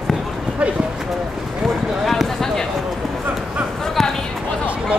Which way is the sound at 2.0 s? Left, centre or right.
Centre.